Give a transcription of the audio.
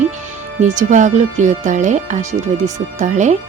ನಿಜವಾಗ್ಲೂ ಕೇಳ್ತಾಳೆ, ಆಶೀರ್ವದಿಸುತ್ತಾಳೆ.